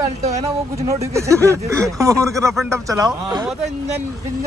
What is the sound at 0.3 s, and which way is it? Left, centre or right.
Speech, centre.